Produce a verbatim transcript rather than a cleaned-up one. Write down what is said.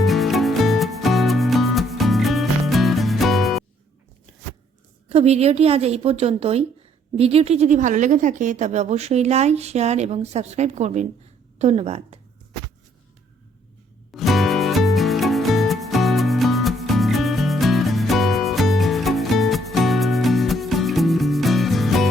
তো ভিডিওটি আজ এই পর্যন্তই। ভিডিওটি যদি ভালো লেগে থাকে তবে অবশ্যই লাইক, শেয়ার এবং সাবস্ক্রাইব করবেন। ধন্যবাদ।